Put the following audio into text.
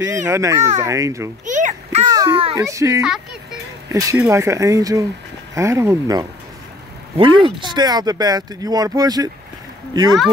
Her name is Angel. Is she like an angel? I don't know. Will you stay out the basket? You want to push it? You.